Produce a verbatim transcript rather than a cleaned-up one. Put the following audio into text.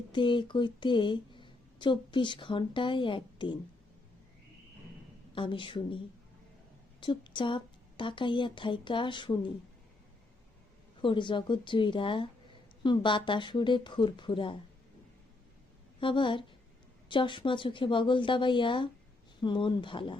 কইতে কইতে চব্বিশ ঘন্টায় একদিন। আমি শুনি, চুপচাপ তাকাইয়া থাইকা শুনি। ওর জগৎ জুইরা বাতাস উড়ে ফুরফুরা, আবার চশমা চোখে বগল দাবাইয়া মন ভালা।